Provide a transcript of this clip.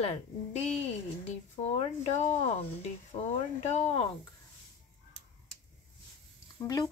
D, D for dog, D for dog. Blue.